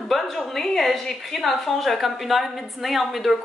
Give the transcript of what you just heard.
Bonne journée. J'ai pris, dans le fond, j'avais comme 1h30 de dîner entre mes deux.